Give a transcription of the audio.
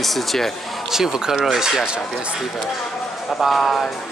世界，幸福克罗埃西亚小编 Steven，拜拜。